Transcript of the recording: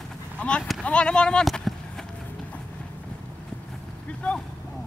I'm on, I'm on, I'm on, I'm on. You throw.